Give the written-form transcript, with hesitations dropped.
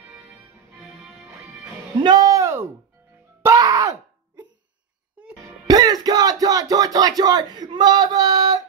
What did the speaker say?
No! Bah! Penis contact, tor, tor, tor, mother!